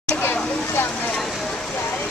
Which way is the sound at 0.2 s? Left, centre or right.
Left.